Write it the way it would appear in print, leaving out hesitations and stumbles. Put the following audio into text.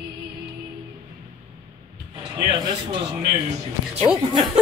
Yeah, this was new. Oh.